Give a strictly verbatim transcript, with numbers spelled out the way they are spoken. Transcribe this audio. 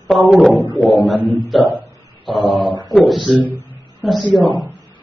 包容我们的呃过失，那是要。